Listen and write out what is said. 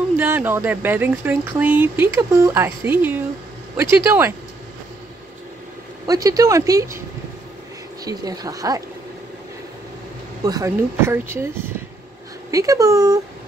Done. All that bedding's been cleaned. Peakaboo, I see you. What you doing? What you doing, Peach? She's in her hut with her new purchase. Peekaboo.